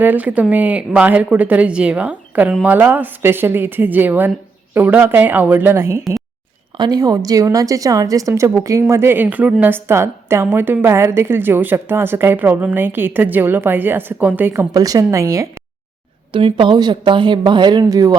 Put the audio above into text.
करेल की तुम्ही बाहेर कुठेतरी जेवा, कारण मला स्पेशली इथे जेवण एवढं काही आवडलं नाही. आणि हो, जेवणाचे चार्जेस तुमच्या बुकिंगमध्ये इन्क्लूड नसतात, त्यामुळे तुम्ही बाहेर देखील जेवू शकता. असं काही प्रॉब्लेम नाही की इथंच जेवलं पाहिजे, असं कोणतंही कंपल्शन नाही आहे. तुम्ही पाहू शकता, हे बाहेरून व्ह्यू.